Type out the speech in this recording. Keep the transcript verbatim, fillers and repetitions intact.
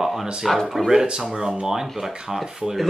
Honestly, I, I read it somewhere online, but I can't fully remember.